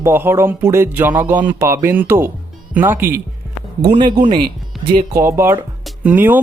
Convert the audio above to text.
বহরমপুরের জনগণ পাবেন তো, নাকি গুনে গুনে যে কবার নিয়ম?